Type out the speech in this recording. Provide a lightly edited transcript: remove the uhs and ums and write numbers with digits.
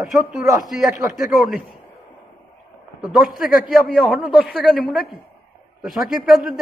70, 80, 1 লাখ টাকাও নিচ্ছি। তো 10 টাকা কি আমি এখনো 10 টাকা নিব নাকি? তো শাকিব খান যদি